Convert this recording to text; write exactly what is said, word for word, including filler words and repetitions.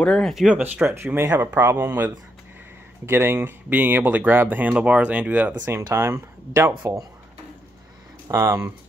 If you have a stretch, you may have a problem with getting being able to grab the handlebars and do that at the same time. Doubtful. Um,